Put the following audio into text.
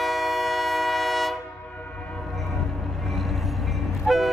(no speech)